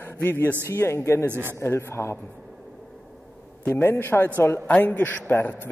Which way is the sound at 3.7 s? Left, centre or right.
Left.